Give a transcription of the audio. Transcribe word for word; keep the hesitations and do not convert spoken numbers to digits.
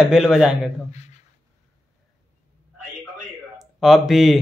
Bell बजाएंगे तो। आइए, कब आइएगा? अब भी।